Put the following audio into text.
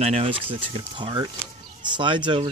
I know is because I took it apart. It slides over.